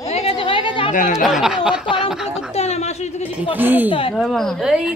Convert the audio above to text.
হয়ে গেছে, হয়ে গেছে, আর অত আরাম করে করতে হয় না, মাসুরি থেকে কিছু কষ্ট করতে হয়। এই।